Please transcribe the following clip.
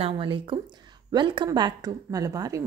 അസ്സലാമു അലൈക്കും. Welcome back to Malabari.